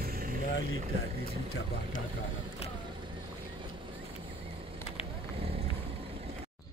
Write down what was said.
Lali ta ɗiɗi ta ba ta.